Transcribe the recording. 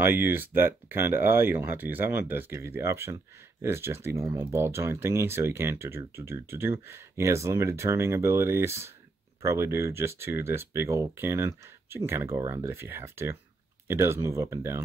I use that kind of eye. You don't have to use that one. It does give you the option. It is just the normal ball joint thingy, so he can't do. He has limited turning abilities, probably due just to this big old cannon, but you can kind of go around it if you have to. It does move up and down.